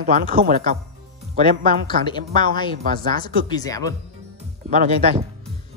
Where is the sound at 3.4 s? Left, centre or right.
Centre.